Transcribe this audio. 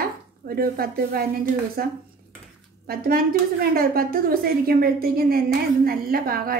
ഒരു 10-15 ദിവസം, 10-15 ദിവസം വേണ്ട, ഒരു 10 ദിവസം ഇരിക്കുമ്പോഴത്തേക്കും തന്നെ ഇത് നല്ല പാകമായി.